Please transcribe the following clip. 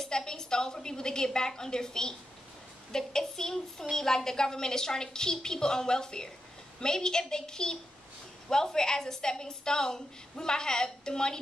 Stepping stone for people to get back on their feet. It seems to me like the government is trying to keep people on welfare. Maybe if they keep welfare as a stepping stone, we might have the money.